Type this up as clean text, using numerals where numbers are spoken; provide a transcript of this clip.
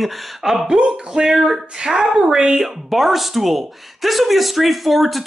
A Bouclair Tabouret bar stool. This will be a straightforward